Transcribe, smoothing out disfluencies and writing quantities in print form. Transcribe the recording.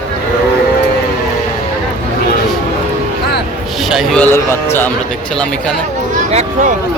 শাহিওয়ালার বাচ্চা আমরা দেখছিলাম এখানে। 100।